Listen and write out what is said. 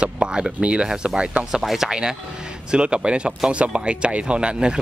สบายแบบนี้เลยครับสบายต้องสบายใจนะ ซื้อรถกับไปในช็อปต้องสบายใจเท่านั้นนะค